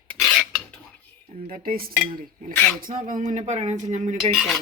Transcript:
എന്താ ടേസ്റ്റ് എന്ന് പറയും. ഇങ്ങനെ കഴിച്ച് നോക്കാൻ മുന്നേ പറയണമെന്ന് വെച്ചാൽ ഞാൻ മുന്നേ കഴിക്കാറുണ്ട്.